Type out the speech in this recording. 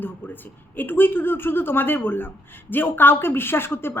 করেছে। এটুকুই শুধু শুধু তোমাদের বললাম যে ও কাউকে বিশ্বাস করতে পারে।